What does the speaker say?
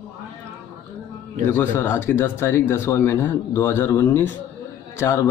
देखो सर, आज की 10 तारीख 10वां महीना 2019 4।